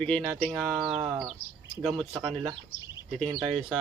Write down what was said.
Bigay nating gamot sa kanila. Titingin tayo sa